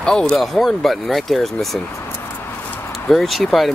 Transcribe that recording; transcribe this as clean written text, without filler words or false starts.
Oh, the horn button right there is missing. Very cheap item.